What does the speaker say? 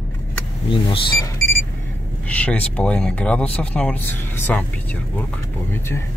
Минус 6,5 градусов на улице. Санкт-Петербург, помните.